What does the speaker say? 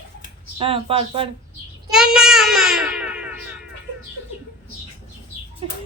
పాడు పాడు.